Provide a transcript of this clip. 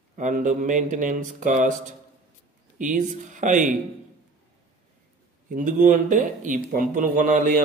And maintenance cost is high. ఎందుకు అంటే ఈ పంపును కొనాలి.